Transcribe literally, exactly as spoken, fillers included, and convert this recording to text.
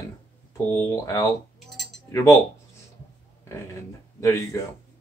Pull out your bolt, and there you go.